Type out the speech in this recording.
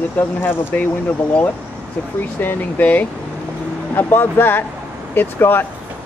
It doesn't have a bay window below it. It's a freestanding bay. Above that, it's got